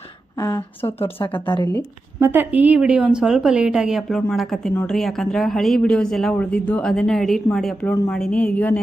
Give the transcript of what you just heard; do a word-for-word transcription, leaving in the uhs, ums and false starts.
So ತೋರ್ಸಾಕತ್ತಾರ ಇಲ್ಲಿ. ಮತ್ತು ಈ ವಿಡಿಯೋ ಒಂದು ಸ್ವಲ್ಪ ಲೇಟಾಗಿ ಅಪ್ಲೋಡ್ ಮಾಡಕತ್ತೀನಿ ನೋಡ್ರಿ, ಯಾಕಂದ್ರೆ ಹಳೆ ವಿಡಿಯೋಸ್ ಎಲ್ಲ ಉಳಿದಿದ್ದು ಅದನ್ನು ಎಡಿಟ್ ಮಾಡಿ ಅಪ್ಲೋಡ್ ಮಾಡೀನಿ. ಈಗ.